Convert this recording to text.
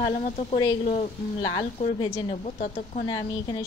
ভালো মতো করে এগুলো লাল করে ভেজে নেব। ততক্ষণে আমি এখানে